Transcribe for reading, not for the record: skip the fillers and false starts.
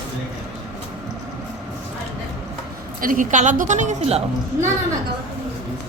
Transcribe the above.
এটা কি কালার দোকানে গেছিল? না না না, কালার।